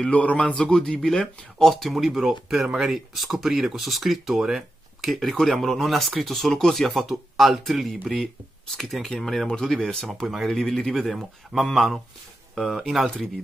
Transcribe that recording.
Romanzo godibile, ottimo libro per magari scoprire questo scrittore che, ricordiamolo, non ha scritto solo così, ha fatto altri libri scritti anche in maniera molto diversa, ma poi magari li rivedremo man mano in altri video.